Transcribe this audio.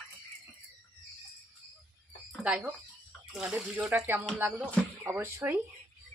যাই হোক, তোমাদের ভিডিওটা কেমন লাগলো অবশ্যই।